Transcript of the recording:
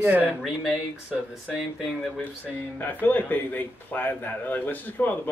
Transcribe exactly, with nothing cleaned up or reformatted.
Yeah. And remakes of the same thing that we've seen. I feel like they, they planned that. They're like, let's just come out with a